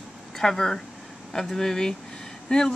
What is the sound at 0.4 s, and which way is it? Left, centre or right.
Speech, centre.